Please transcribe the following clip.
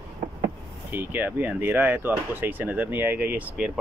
ठीक है, अभी अंधेरा है तो आपको सही से नज़र नहीं आएगा। ये स्पेयर।